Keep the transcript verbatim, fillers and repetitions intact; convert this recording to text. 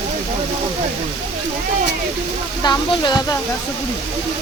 দাম বলবে দাদা?